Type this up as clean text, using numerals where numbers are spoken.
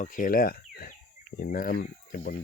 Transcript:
เคแล้ว มีน้ำบน